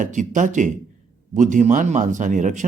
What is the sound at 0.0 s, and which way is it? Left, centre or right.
Speech, right.